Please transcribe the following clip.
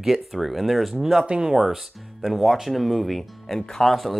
Get through. And there is nothing worse than watching a movie and constantly